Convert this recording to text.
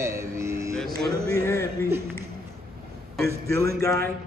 Happy. Wanna be happy. This Dylan guy.